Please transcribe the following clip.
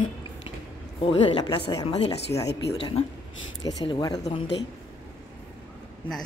Obvio, de la Plaza de Armas de la ciudad de Piura, ¿no? Que es el lugar donde nació.